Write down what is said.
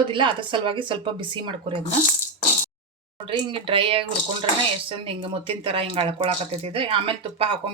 ಅದ್ರ ಸಲುವಾಗಿ ಸ್ವಲ್ಪ ಬಿಸಿ ಮಾಡ್ಕೊರಿ ಅದನ್ನ. ನೋಡ್ರಿ, ಹಿಂಗೆ ಡ್ರೈ ಆಗಿ ಹುರ್ಕೊಂಡ್ರೆ ಎಷ್ಟು ಚಂದ ಹಿಂಗೆ ಮುತ್ತಿನ ಥರ ಹಿಂಗೆ ಅಳ್ಕೊಳಕತ್ತೈತಿ ಇದು. ಆಮೇಲೆ ತುಪ್ಪ ಹಾಕೊಂಡ್.